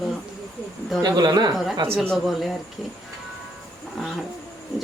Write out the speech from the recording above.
ধরা এগুলা না? আচ্ছা, এগুলো বলে আর কি। আর।